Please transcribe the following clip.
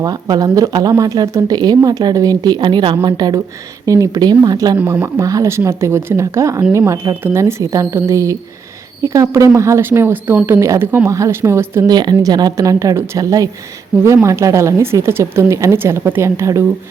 వాళ్ళందరూ అలా మాట్లాడుతుంటే ఏం మాట్లాడవేంటి అని రామ్ అంటాడు. నేను ఇప్పుడేం మాట్లాడను మామ, మహాలక్ష్మి అత్తయ్య వచ్చినాక అన్నీ మాట్లాడుతుందని సీత అంటుంది. ఇక అప్పుడే మహాలక్ష్మి వస్తూ ఉంటుంది. అదిగో మహాలక్ష్మి వస్తుంది అని జనార్దన్ అంటాడు. చెల్లాయి నువ్వే మాట్లాడాలని సీత చెప్తుంది అని చలపతి అంటాడు.